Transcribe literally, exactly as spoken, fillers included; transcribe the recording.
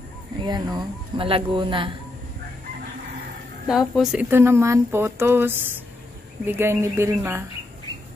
Ayan oh, malago na. Tapos ito naman, potos. Bigay ni Vilma.